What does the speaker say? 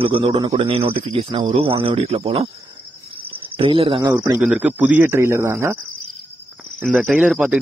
உங்களுக்கு வந்து உடனுக்குடனே நோட்டிஃபிகேஷனாக வரும். வாங்க வீடியோக்குள்ள போகலாம். ட்ரெய்லர் தாங்க விற்பனைக்கு வந்திருக்கு. புதிய ட்ரெய்லர் தாங்க. இந்த ட்ரெய்லர் பார்த்துக்கிட்டு.